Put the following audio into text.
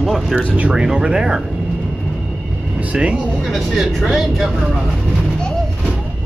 Look, there's a train over there. You see? Oh, we're going to see a train coming around.